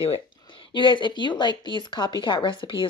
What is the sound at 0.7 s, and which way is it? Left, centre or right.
Speech, left.